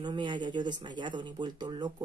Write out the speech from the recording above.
No me haya yo desmayado ni vuelto loco.